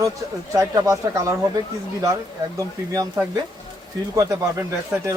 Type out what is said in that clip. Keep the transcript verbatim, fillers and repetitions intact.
চারটা পাঁচটা কালার হবে। কিসবিলার একদম প্রিমিয়াম থাকবে, ফিল করতে পারবেন ব্যাক সাইডের।